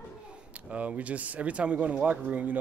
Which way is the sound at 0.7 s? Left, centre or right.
Centre.